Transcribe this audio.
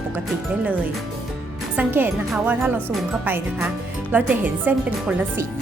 ปกติได้เลย สังเกตนะคะว่าถ้าเราซูมเข้าไปนะคะ เราจะเห็นเส้นเป็นคนละสี